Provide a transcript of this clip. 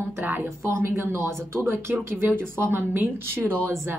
Contrária, forma enganosa, tudo aquilo que veio de forma mentirosa.